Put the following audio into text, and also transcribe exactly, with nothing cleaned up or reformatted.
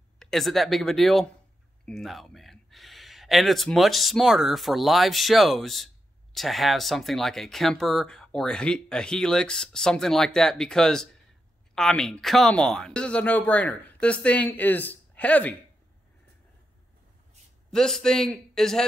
Is it that big of a deal? No, man. And it's much smarter for live shows to have something like a Kemper or a, he a Helix, something like that, because, I mean, come on. This is a no-brainer. This thing is heavy. This thing is heavy.